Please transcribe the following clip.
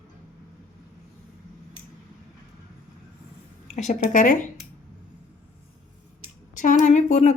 अशा प्रकारे छान आम्ही पूर्ण.